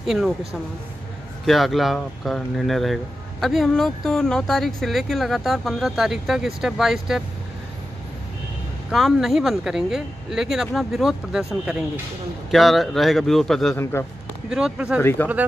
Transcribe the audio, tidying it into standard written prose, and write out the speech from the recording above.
इन लोगों के समान। क्या अगला आपका निर्णय रहेगा? अभी हम लोग तो 9 तारीख से लेकर लगातार 15 तारीख तक step by step काम नहीं बंद करेंगे, लेकिन अपना विरोध प्रदर्शन करेंगे। क्या रहेगा विरोध प्रदर्शन का विरोध तरीका?